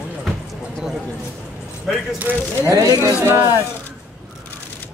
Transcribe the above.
Merry Christmas. Merry Christmas.